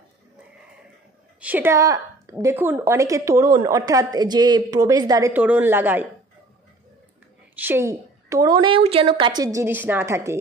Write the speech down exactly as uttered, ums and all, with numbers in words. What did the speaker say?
সেটা দেখুন, অনেকে তোরণ, অর্থাৎ যে প্রবেশদ্বারে তোরণ লাগায়, সেই তোরণেও যেন কাচের জিনিস না থাকে।